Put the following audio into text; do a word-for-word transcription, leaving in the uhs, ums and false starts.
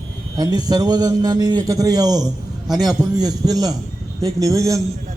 यांनी सर्वजणांनी एकत्र यावं आणि आपण एस पीला एक निवेदन.